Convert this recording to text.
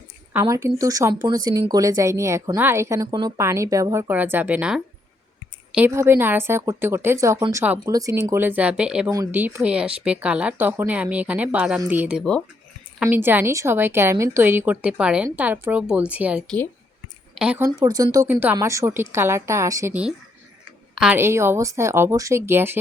আমার কিন্তু সম্পূর্ণ চিনি গলে যায়নি এখনও, আর এখানে কোনো পানি ব্যবহার করা যাবে না। এইভাবে নাড়াচাড়া করতে করতে যখন সবগুলো চিনি গলে যাবে এবং ডিপ হয়ে আসবে কালার, তখনই আমি এখানে বাদাম দিয়ে দেব। আমি জানি সবাই ক্যারামেল তৈরি করতে পারেন, তারপরেও বলছি আর কি। এখন পর্যন্ত কিন্তু আমার সঠিক কালারটা আসেনি। আর এই অবস্থায় অবশ্যই গ্যাসে